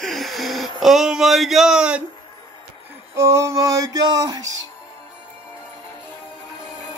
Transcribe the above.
Oh my god! Oh my gosh!